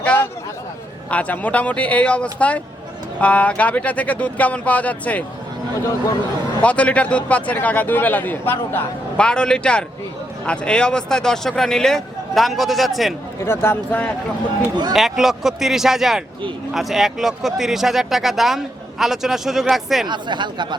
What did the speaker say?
আচ্ছা, মোটামুটি এই অবস্থায় গাভীটা থেকে দুধ কেমন পাওয়া যাচ্ছে? কত লিটার দুধ পাচ্ছেন কাকা দুই বেলা দিয়ে? 12টা। 12 লিটার। আচ্ছা, এই অবস্থায় দর্শকরা নিলে দাম কত যাচ্ছেন? এটার দাম চাই 1,30,000। 1,30,000। আচ্ছা, 1,30,000 টাকা দাম, আলোচনার সুযোগ রাখছেন? আছে হালকা।